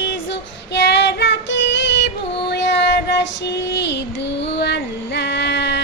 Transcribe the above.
ইয়া রাকিবু ইয়া রাশিদু আল্লাহ।